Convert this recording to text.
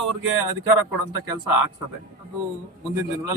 ಅವ್ರಿಗೆ ಅಧಿಕಾರ ಕೊಡೋಂತ ಕೆಲಸ ಆಗ್ತದೆ. ಅದು ಮುಂದಿನ ದಿನಗಳಲ್ಲಿ.